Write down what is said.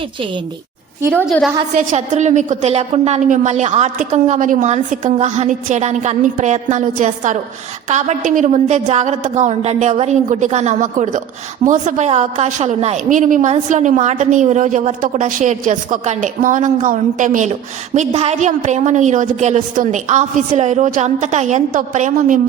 చేయండి. ఈరోజు రహస్య శత్రులు మీకు తెలియకుండానే మిమ్మల్ని ఆర్థికంగా మరియు మానసికంగా హాని చేయడానికి అన్ని ప్రయత్నాలు చేస్తారు. కాబట్టి మీరు ముందే జాగ్రత్తగా ఉండండి. ఎవరిని గుడ్డిగా నమ్మకూడదు. మోసపోయే అవకాశాలు ఉన్నాయి. మీరు మీ మనసులోని మాటని ఈరోజు ఎవరితో కూడా షేర్ చేసుకోకండి. మౌనంగా ఉంటే మేలు. మీ ధైర్యం ప్రేమను ఈరోజు గెలుస్తుంది. ఆఫీసులో ఈరోజు అంతటా ఎంతో ప్రేమ.